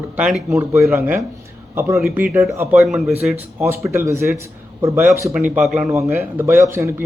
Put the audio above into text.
Panic mode போயிடுறாங்க. அப்புறம் repeated appointment visits, hospital visits, ஒரு பயாப்சி பண்ணி பார்க்கலான்னு வாங்க. அந்த பயாப்சி அனுப்பி.